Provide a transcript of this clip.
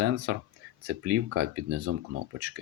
Сенсор, це плівка, а під низом кнопочки.